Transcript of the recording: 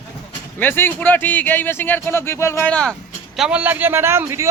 Machine পুরো ঠিক, এই মেশিনের কোনো বিপদ হয় না। কেমন লাগছে ম্যাডাম ভিডিও?